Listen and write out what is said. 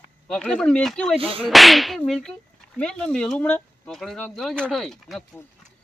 પકડી પણ મિલકી હોય છે, મિલકી મિલકી મેલ ને મેલું હમણાં. પકડી રાખજો જેઠાઈ.